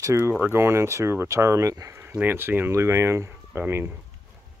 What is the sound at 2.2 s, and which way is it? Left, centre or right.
Speech, right.